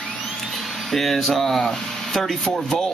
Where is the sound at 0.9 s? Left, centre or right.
Centre.